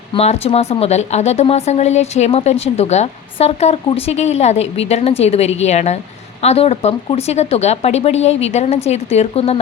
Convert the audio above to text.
March മാസം മുതൽ അതത് മാസങ്ങളിലെ ക്ഷേമ പെൻഷൻ തുക സർക്കാർ കുടിശ്ശികയില്ലാതെ വിതരണം ചെയ്തു വരികയാണ്. അതോടൊപ്പം കുടിശ്ശിക തുക പടിപടിയായി വിതരണം ചെയ്ത് തീർക്കുന്ന.